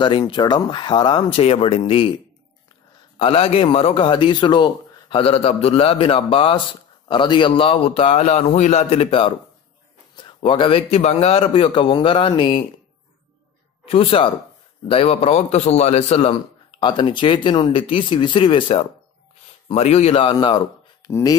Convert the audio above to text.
ధరించడం హరాం చేయబడింది. అలాగే మరొక హదీసులో హజరత్ అబ్దుల్లా బిన్ అబ్బాస్ రదియల్లాహు తఆలా అన్హు ఇలా తెలిపారు, ఒక వ్యక్తి బంగారపు యొక్క ఉంగరాన్ని చూశారు. దైవ ప్రవక్త సల్లల్లాహు అలైహి వసల్లం అతని చేతి నుండి తీసి విసిరివేశారు మరియు ఇలా అన్నారు, నీ